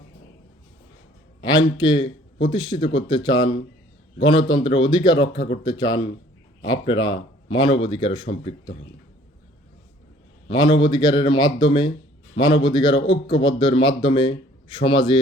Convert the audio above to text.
আইনকে প্রতিষ্ঠিত করতে চান, গণতন্ত্রের অধিকার রক্ষা করতে চান, আপনারা মানবাধিকারে সম্পৃক্ত হন। মানবাধিকারের মাধ্যমে, মানবাধিকার ঐক্যবদ্ধের মাধ্যমে সমাজের।